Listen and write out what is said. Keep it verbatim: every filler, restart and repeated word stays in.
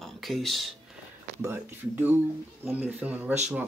um, case. But if you do want me to film in a restaurant,